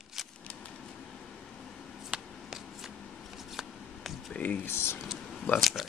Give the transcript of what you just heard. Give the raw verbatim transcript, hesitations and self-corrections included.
Base. Last pack.